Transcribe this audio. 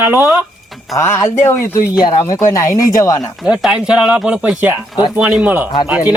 હાલો. હા, હાલ દેવું તો યાર, અમે કોઈ નાહી નહીં જવાના. ટાઈમ સર આલવા પડે પૈસા, તો જ પાણી મળે. હા, બાકી.